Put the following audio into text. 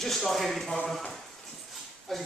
Just like any partner. As you